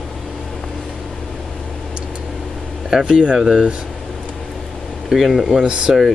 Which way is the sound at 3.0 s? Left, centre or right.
Right.